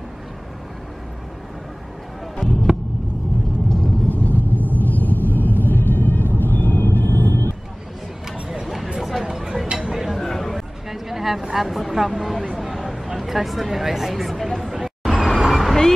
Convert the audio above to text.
Guys, gonna have apple crumble with custard ice cream.